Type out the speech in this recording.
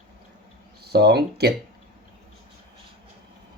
27